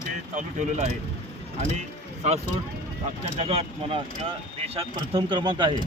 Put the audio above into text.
ते चालू ठेवलेलं आहे आणि सासवड अख्ख्या जगात म्हणा किंवा देशात प्रथम क्रमांक आहे.